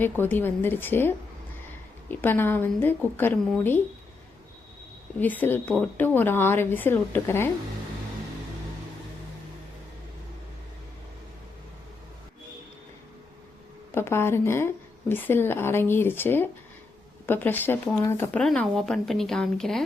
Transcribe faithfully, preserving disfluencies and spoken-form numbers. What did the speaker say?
கொதி வந்துருச்சு. இப்போ நான் வந்து குக்கர் மூடி விசில் போட்டு ஒரு ஆறு விசில் விட்டுக்கிறேன். இப்போ பாருங்கள், விசில் அடங்கிருச்சு. இப்போ ப்ரெஷர் போனதுக்கப்புறம் நான் ஓப்பன் பண்ணி காமிக்கிறேன்.